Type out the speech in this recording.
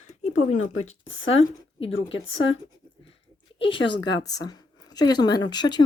I powinno być C i drugie C i się zgadza. Czyli jest numerem trzecim.